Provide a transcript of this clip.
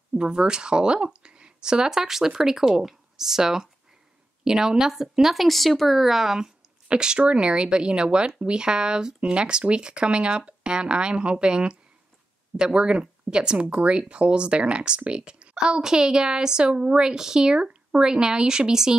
Reverse holo. So that's actually pretty cool. So, you know, nothing super extraordinary, but you know what? We have next week coming up, and I'm hoping that we're going to get some great pulls there next week. Okay, guys, so right here, right now, you should be seeing